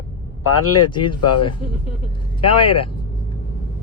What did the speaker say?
પાર્લે જી જ ભાવે. ક્યાં વાયરા?